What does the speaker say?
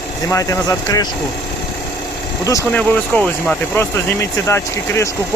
Знімайте назад кришку. Подушку не обов'язково знімати, просто зніміть ці датчики, кришку.